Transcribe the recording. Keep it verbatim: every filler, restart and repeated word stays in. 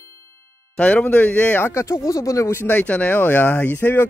자, 여러분들 이제 아까 초고수분을 보신다 했잖아요. 야, 이 새벽.